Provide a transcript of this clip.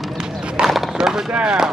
Server down.